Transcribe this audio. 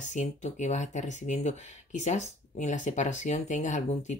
Siento que vas a estar recibiendo, quizás en la separación tengas algún tipo